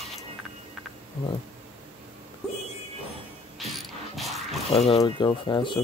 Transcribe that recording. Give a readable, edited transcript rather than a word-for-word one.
Okay. I thought it would go faster.